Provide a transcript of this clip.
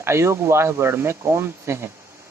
अयोगवाह वर्ण में कौन से हैं?